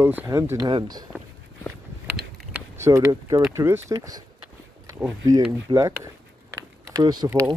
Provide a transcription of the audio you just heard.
Goes hand in hand. So the characteristics of being black, first of all,